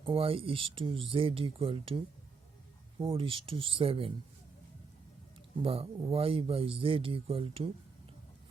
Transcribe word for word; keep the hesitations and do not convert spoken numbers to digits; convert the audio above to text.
Y is to Z equal to four is to seven বা Y by Z equal to.